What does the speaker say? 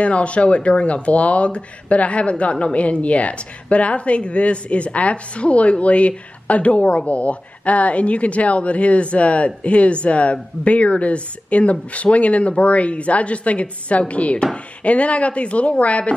I'll show it during a vlog, but I haven't gotten them in yet. But I think this is absolutely adorable. And you can tell that his beard is swinging in the breeze. I just think it's so cute. And then I got these little rabbits.